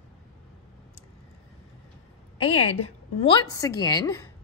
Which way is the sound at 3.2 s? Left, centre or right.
Centre.